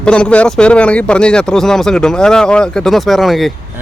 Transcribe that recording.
അപ്പോൾ നമുക്ക് വേറെ സ്പെയർ വേണമെങ്കിൽ പറഞ്ഞു കഴിഞ്ഞാൽ എത്ര ദിവസം താമസം കിട്ടും? ഏതാ കിട്ടുന്ന സ്പെയർ ആണെങ്കിൽ?